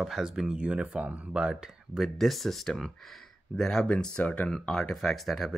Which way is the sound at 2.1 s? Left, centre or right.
Centre.